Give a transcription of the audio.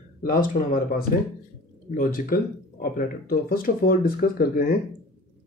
Last one हमारे पास है logical operator. तो first of all discuss करते हैं।